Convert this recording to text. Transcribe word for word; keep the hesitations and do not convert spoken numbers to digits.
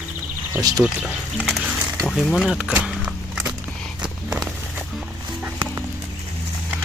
Ось тут. Ох, і монетка.